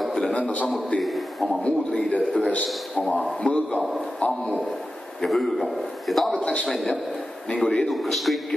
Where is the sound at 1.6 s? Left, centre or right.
Left.